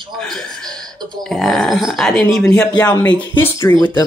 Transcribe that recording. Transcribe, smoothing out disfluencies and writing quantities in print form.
I didn't even help y'all make history with the